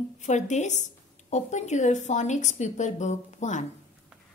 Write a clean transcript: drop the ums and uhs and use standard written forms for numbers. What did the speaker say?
For this, open your Phonics Pupil Book 1.